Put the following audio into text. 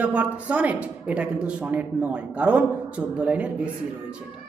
Sonnet, এটা কিন্তু sonnet নয়, কারণ 14 লাইনের বেশি রয়েছে এটা।